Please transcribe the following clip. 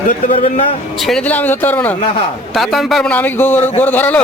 ধরতে পারবেন না। ছেড়ে দিলে আমি ধরতে পারবো না? না। তা তো আমি পারবো না, আমি গরু ধরালো।